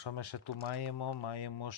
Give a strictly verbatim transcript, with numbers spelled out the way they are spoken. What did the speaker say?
Що ми ще тут маємо? Маємо.